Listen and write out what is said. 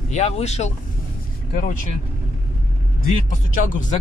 Я вышел, короче, дверь постучал, говорю,